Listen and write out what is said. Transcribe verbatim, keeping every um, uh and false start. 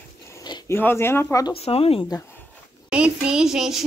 E Rosinha na produção ainda. Enfim, gente.